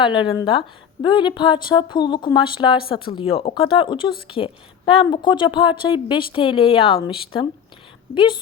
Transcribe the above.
Böyle parça pullu kumaşlar satılıyor. O kadar ucuz ki ben bu koca parçayı 5 TL'ye almıştım. Bir